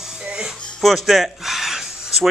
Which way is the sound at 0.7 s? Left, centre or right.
Centre.